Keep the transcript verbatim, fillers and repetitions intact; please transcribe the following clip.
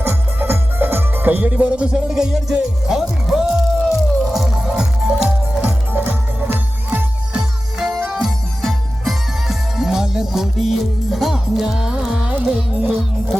കയ്യടി പോരൊന്ന് ഉഷാറായിട്ട് കയ്യടിച്ചേ. മലർക്കൊടിയെ ഞാനെന്നും.